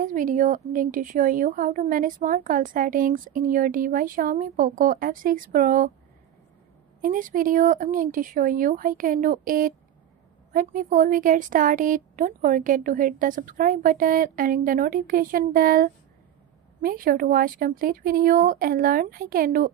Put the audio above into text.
This video, I'm going to show you how to manage smart call settings in your device Xiaomi Poco F6 Pro. In this video, I'm going to show you how you can do it. But before we get started, don't forget to hit the subscribe button and ring the notification bell. Make sure to watch complete video and learn how you can do